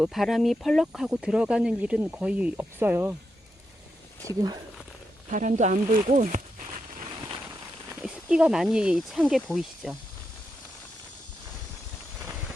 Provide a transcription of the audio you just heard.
바람이 펄럭하고 들어가는 일은 거의 없어요. 지금 바람도 안 불고 습기가 많이 찬 게 보이시죠?